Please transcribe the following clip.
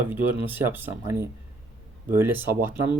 Videoları nasıl yapsam? Hani böyle sabahtan mı